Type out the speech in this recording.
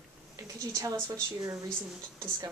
And could you tell us what your recent discovery?